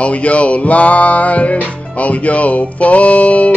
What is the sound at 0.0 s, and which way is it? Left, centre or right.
Music, left.